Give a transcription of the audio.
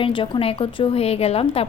যখন একত্র হয়ে গেলাম।